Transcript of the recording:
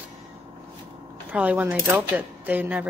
Probably when they built it, they never